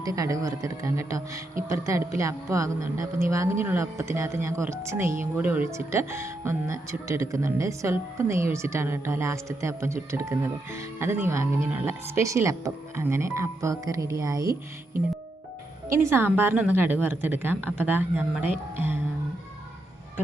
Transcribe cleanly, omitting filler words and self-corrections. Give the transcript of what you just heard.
കടുക് വറുത്തെടുക്കാം കേട്ടോ. ഇപ്പുറത്തെ അടുപ്പിൽ അപ്പം ആകുന്നുണ്ട്. അപ്പോൾ നിവാങ്കുഞ്ഞിനുള്ള അപ്പത്തിനകത്ത് ഞാൻ കുറച്ച് നെയ്യും കൂടി ഒഴിച്ചിട്ട് ഒന്ന് ചുട്ടെടുക്കുന്നുണ്ട്. സ്വല്പം നെയ്യ് ഒഴിച്ചിട്ടാണ് കേട്ടോ ലാസ്റ്റത്തെ അപ്പം ചുട്ടെടുക്കുന്നത്. അത് നിവാങ്കുഞ്ഞിനുള്ള സ്പെഷ്യൽ അപ്പം. അങ്ങനെ അപ്പമൊക്കെ റെഡിയായി. ഇനി സാമ്പാറിനൊന്ന് കടുക് വറുത്തെടുക്കാം. അപ്പോൾ ദാ നമ്മുടെ